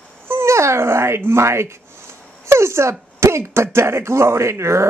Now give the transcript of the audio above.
All right, Mike. Here's a pink pathetic rodent.